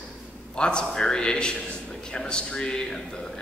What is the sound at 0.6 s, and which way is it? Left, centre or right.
A man's voice, centre.